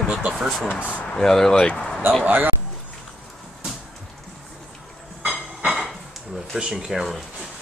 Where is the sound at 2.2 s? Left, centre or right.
Right.